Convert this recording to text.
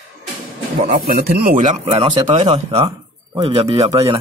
Bọn ốc này nó thính mùi lắm là nó sẽ tới thôi. Đó, nó dập dập dập ra vậy nè.